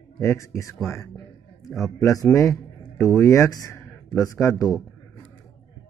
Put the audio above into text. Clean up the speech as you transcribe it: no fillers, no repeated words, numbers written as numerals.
X square और plus में 2x plus का 2।